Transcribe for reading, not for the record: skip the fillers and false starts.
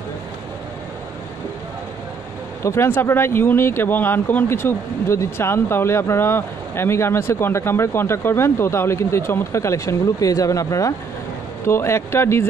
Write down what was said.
তো ফ্রেন্ডস, আপনারা ইউনিক এবং আনকমন কিছু যদি চান তাহলে আপনারা অ্যামি গার্মেন্টসের কন্ট্যাক্ট নাম্বারে কন্ট্যাক্ট করবেন। তো তাহলে কিন্তু এই চমৎকার কালেকশনগুলো পেয়ে যাবেন আপনারা। তো একটা ডিজাইন।